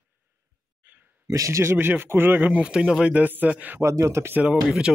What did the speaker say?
Myślicie, żeby się wkurzył, jakbym mu w tej nowej desce ładnie otapicerował i wyciął